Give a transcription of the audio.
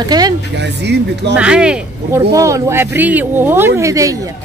مكان جاهزين بيطلعوا معاه غربال وابريق وهون هديه.